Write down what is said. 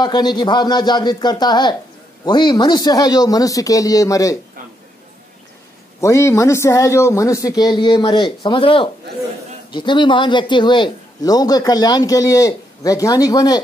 करने की भावना जागृत करता है। वही मनुष्य है जो मनुष्य के लिए मरे, वही मनुष्य है जो मनुष्य के लिए मरे। समझ रहे हो? जितने भी महान व्यक्ति हुए लोगों के कल्याण के लिए वैज्ञानिक बने।